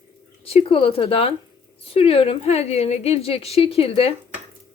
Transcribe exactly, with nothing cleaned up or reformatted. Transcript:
Çikolatadan sürüyorum her yerine gelecek şekilde.